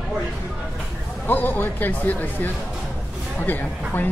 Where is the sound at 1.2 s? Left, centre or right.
Left.